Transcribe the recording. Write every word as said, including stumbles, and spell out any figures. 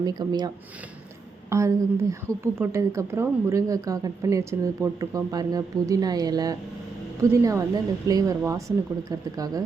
கம்மி கம்மியாக. அது வந்து உப்பு போட்டதுக்கப்புறம் முருங்கைக்காய் கட் பண்ணி வச்சுருந்தது போட்டிருக்கோம் பாருங்கள். புதினா இலை, புதினா வந்து அந்த ஃப்ளேவர் வாசனை கொடுக்கறதுக்காக.